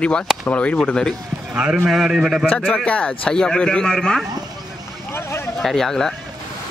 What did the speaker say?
பால் ரொம்ப வெயிட் போட்டிருந்தாரு. அருமையாக அடிக்கப்பட்ட பந்து. கேட்ச் ஹையா போயிருக்கு. மாறுமா? கேரி ஆகல.